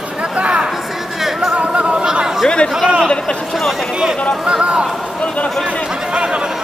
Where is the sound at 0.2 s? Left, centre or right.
Right.